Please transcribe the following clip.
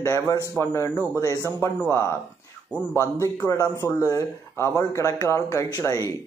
Divorce பண்ணுன்னு உபதேசம் பண்ணுவார். உன் பந்துக்களிடம் சொல்லு, அவள் கிடக்கிறாள் கைச்சடை.